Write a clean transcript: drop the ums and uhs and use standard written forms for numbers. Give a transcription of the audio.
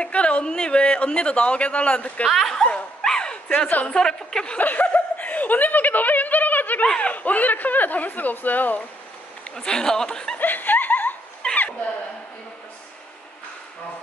댓글에 언니 왜 언니도 나오게 해달라는 댓글이 있었어요. 제가 전설의 포켓몬. 언니 보기 너무 힘들어가지고 언니를 카메라에 담을 수가 없어요. 잘 나오나? 네, 이렇게.